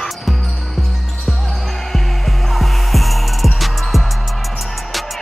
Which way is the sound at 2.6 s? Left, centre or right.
Centre.